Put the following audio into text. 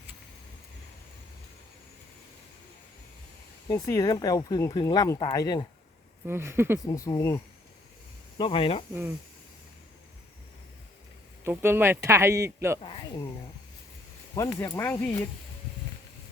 ยังซี่กันไปเอาพึ่งพึ่งล่ำตายด้วยนะ สูงสูงๆเนาะไผ่เนาะ อืมตกต้นไม้ตายอีกเหรอ ตายเนี่ยคนเสียกม้างพี่อีก